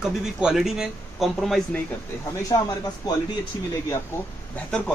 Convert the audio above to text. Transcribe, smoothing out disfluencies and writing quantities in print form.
कभी भी क्वालिटी में कॉम्प्रोमाइज नहीं करते, हमेशा हमारे पास क्वालिटी अच्छी मिलेगी आपको, बेहतर।